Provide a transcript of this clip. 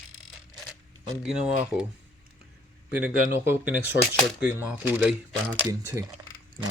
Ang ginawa ko, pinag-sort-sort ko yung mga kulay para kinsay.